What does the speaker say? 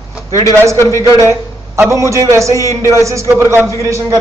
तो ये device configured है। अब मुझे वैसे ही इन डिवाइसेस के ऊपर कॉन्फ़िगरेशन।